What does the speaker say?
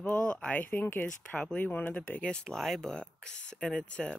I think, is probably one of the biggest lie books, and it's a